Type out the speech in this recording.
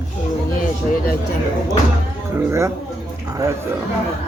조용히 해, 저 여자 있잖아. 그런 거야? 알았어.